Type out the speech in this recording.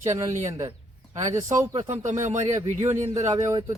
ચેનલની અંદર. અને આજે સૌ પ્રથમ તમે અમારી આ વિડીયોની અંદર આવ્યા હોય તો